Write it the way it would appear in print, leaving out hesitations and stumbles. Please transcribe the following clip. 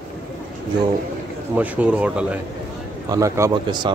जो मशहूर होटल है खाना काबा के सामने।